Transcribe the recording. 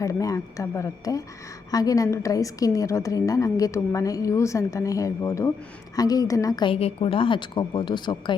ಕಡಿಮೆ ಆಗ್ತಾ ಬರುತ್ತೆ. ಹಾಗೆ ನಂದು ಡ್ರೈ ಸ್ಕಿನ್ ಇರೋದ್ರಿಂದ ನನಗೆ ತುಂಬಾ ಯೂಸ್ ಅಂತಲೇ ಹೇಳ್ಬೋದು. ಹಾಗೆ ಇದನ್ನು ಕೈಗೆ ಕೂಡ ಹಚ್ಕೋಬೋದು. ಸೊ ಕೈ.